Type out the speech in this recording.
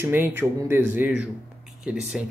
Algum desejo que ele sente.